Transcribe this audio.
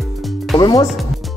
Como vemos.